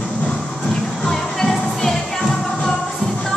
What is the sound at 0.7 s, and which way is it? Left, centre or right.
Music, centre.